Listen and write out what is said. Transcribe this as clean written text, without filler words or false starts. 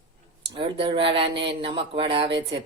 હળદરવાળા ને નમકવાળા આવે છે.